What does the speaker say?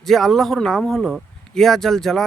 যে আল্লাহর নাম হলো ইয়াজাল জালাল।